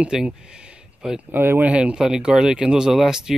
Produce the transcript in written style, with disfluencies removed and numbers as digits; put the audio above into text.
Thing, but I went ahead and planted garlic, and those are last